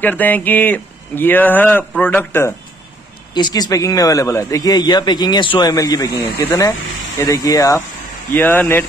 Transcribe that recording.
करते हैं कि यह प्रोडक्ट किस किस पैकिंग में अवेलेबल है। देखिए यह पैकिंग है 100 ml की पैकिंग है। कितने, ये देखिए आप, यह नेट।